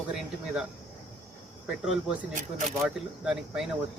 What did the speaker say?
ఒకరి ఇంటి మీద పెట్రోల్ పోసి నింపుకున్న బాటిల్ దానికి పైన ఒత్తి.